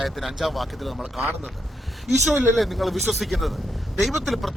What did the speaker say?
അധ്യായത്തിന് 5-ാം വാക്യത്തിൽ നമ്മൾ കാണുന്നത്. ഈശോയിലല്ലേ നിങ്ങൾ വിശ്വസിക്കുന്നത്? ദൈവത്തിൽ.